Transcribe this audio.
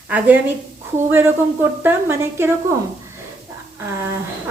আগে আমি খুব এরকম করতাম, মানে কীরকম।